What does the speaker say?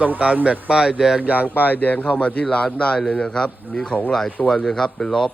ต้องการแม็กป้ายแดงยางป้ายแดงเข้ามาที่ร้านได้เลยนะครับ มีของหลายตัวเลยครับ เป็นล้อ